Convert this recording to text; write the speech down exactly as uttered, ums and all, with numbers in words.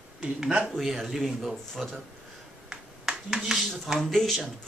Not we are living for the. This is the foundation.